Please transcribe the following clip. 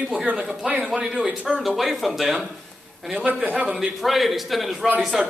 People hear him complain, and what did he do? He turned away from them, and he looked to heaven, and he prayed, and he extended his rod. He started.